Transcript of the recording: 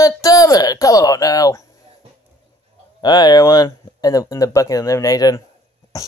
Damn it! Come on now. Alright, everyone. In the bucket elimination.